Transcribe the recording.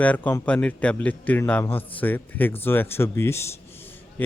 Square কোম্পানির ট্যাবলেটটির নাম হচ্ছে ফেক্সো 120।